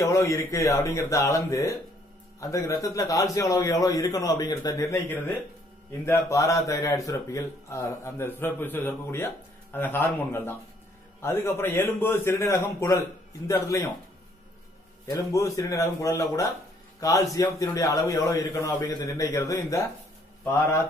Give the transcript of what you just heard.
எவ்வளவு இருக்கு அப்படிங்கறத அளந்து அந்த ரத்தத்துல கால்சியம் அளவு எவ்வளவு இருக்கணும் அப்படிங்கறத நிர்ணயிக்கிறது இந்த பாராதைராய்டு சுரப்பிகள், அந்த சுரப்பு சுரக்கக்கூடிய அந்த ஹார்மோன்கள் தான். அதுக்கப்புறம் எலும்பு, சிறுநீரகம், குடல், இந்த இடத்துலயும் எலும்பு, சிறுநீரகம், குடல்ல கூட கால்சியத்தினுடைய அளவு எவ்வளவு இருக்கணும் அப்படிங்கறத நிர்ணயிக்கிறது இந்த பாரா.